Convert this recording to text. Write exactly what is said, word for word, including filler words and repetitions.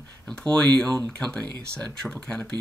employee-owned company, said Triple Canopy.